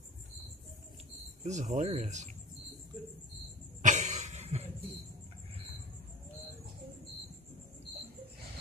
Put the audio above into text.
This is hilarious.